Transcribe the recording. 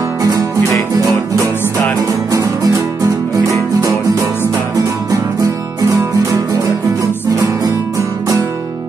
Kdy ho dostanu? Kdy ho dostanu? Kdy ho dostanu?